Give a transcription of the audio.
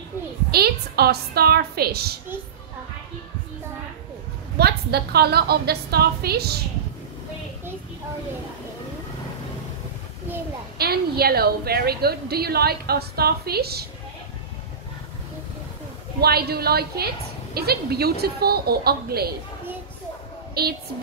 It's a starfish. It's a starfish. What's the color of the starfish? It's orange and yellow. And yellow. Very good. Do you like a starfish? Why do you like it? Is it beautiful or ugly? Beautiful. It's